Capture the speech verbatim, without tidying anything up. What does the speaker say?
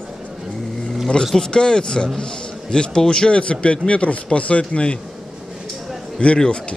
распускается, здесь получается пять метров спасательной веревки.